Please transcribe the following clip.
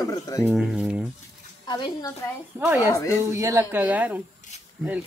A veces no traes. No, ya estuvo, ya la cagaron. El